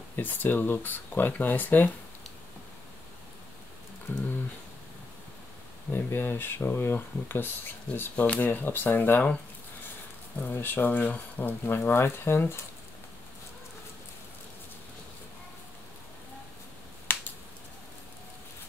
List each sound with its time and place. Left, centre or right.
0.1 s speech: left
4.1 s speech: left
5.9 s speech: left
10.4 s speech: left
17.1 s finger snapping: left